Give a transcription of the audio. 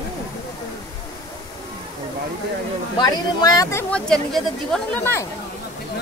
বাড়ির মায়াতে মরছে, নিজেদের জীবন হলো নাই।